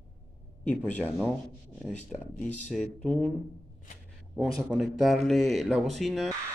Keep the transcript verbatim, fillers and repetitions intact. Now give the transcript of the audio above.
Y pues ya no. Ahí está, dice Tune. Vamos a conectarle la bocina.